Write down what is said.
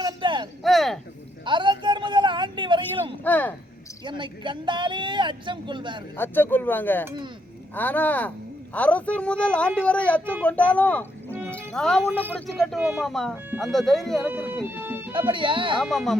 என்றால் அரசர் முதல் ஆண்டி வரையிலும் என்னை கண்டாலே அச்சம் கொள்வார்கள். அச்சம் கொள்வாங்க. ஆனா அரசர் முதல் ஆண்டி வரை அச்சம் கொண்டாலும் நான் உன்னை பிடிச்சு கட்டுவேன் மாமா. அந்த தைரியம் எனக்கு இருக்கு. அப்படியா? ஆமா மாமா.